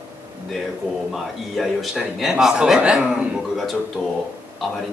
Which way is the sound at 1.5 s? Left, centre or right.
Centre.